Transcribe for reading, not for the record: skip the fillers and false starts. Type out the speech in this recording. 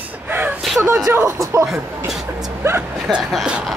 その情報。